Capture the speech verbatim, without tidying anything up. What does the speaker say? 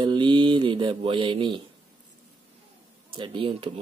Jelly lidah buaya ini. Jadi untuk